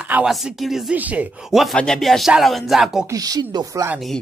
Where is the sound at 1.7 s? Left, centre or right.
Centre.